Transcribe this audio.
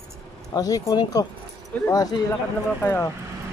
Ah, sige, kunin ko. Ah, sige, lakad naman kayo.